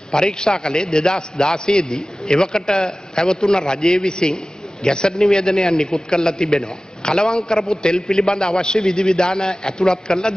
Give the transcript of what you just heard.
පරීක්ෂා කළේ 2016 දී එවකට පැවතුන රජය විසින් ගැසට් නිවේදනයක් නිකුත් කරලා තිබෙනවා. කලවම් කරපු තෙල් පිළිබඳ අවශ්‍ය විධිවිධාන ඇතුළත් කරලා.